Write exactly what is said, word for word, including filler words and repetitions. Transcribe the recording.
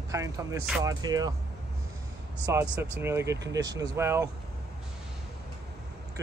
Paint on this side here. Side steps in really good condition as well.